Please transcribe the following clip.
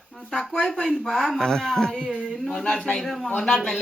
తక్కువైపోయింది బా మన 109 109.